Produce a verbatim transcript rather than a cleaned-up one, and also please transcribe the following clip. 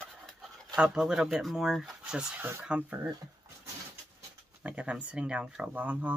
up a little bit more just for comfort. Like if I'm sitting down for a long haul.